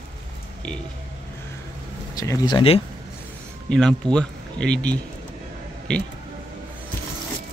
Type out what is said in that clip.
Okey. Macam ni design dia. Ni lampu lah, LED. Okey.